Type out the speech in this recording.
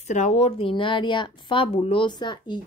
Extraordinaria, fabulosa y